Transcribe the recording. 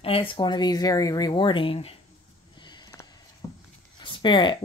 And it's going to be very rewarding. Spirit,